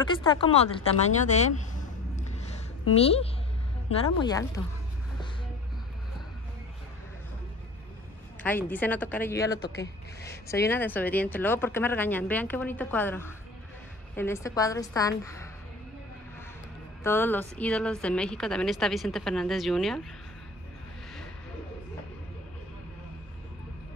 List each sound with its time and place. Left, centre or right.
0.0 s a woman's voice: centre
3.0 s a woman's voice: centre
8.4 s a woman's voice: centre
17.0 s a woman's voice: centre